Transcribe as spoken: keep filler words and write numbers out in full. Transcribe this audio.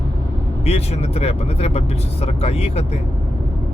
Більше не треба. Не треба більше сорока їхати.